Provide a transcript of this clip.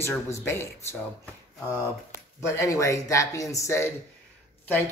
Was bad. So, but anyway, that being said, thank